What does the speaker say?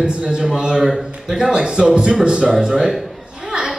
Pinson as your mother. They're kind of like soap superstars, right? Yeah, I